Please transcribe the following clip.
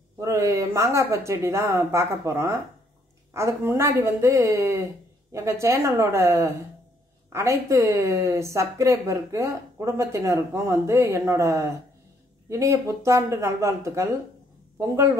ஒரு மாங்காய் பச்சடி தான் பார்க்க போகிறோம். அதுக்கு முன்னாடி வந்து எங்கள் சேனலோட அனைத்து சப்ஸ்கிரைபருக்கும் குடும்பத்தினருக்கும் வந்து என்னோட இனிய புத்தாண்டு நல்வாழ்த்துக்கள், பொங்கல்.